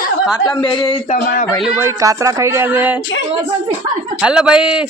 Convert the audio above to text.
ખાટલામાં બેસી તમારા ભૈલું ભાઈ કાતરા ખાઈ રહ્યા છે. હેલો ભાઈ.